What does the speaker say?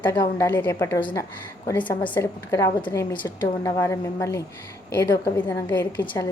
ఉండాలి. రేపటి రోజున కొన్ని సమస్యలు పుట్టుకురాబోతున్నాయి. మీ చుట్టూ ఉన్నవారు మిమ్మల్ని ఏదో ఒక విధంగా ఇరికించాలి.